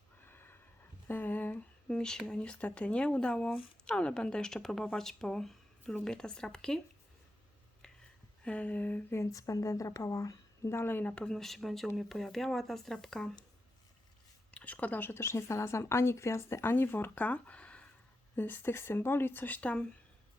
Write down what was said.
Mi się niestety nie udało, ale będę jeszcze próbować, bo lubię te zdrapki. Więc będę drapała dalej. Na pewno się będzie u mnie pojawiała ta zdrapka. Szkoda, że też nie znalazłam ani gwiazdy, ani worka z tych symboli. Coś tam.